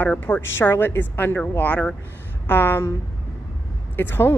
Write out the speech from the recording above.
Port Charlotte is underwater. It's home.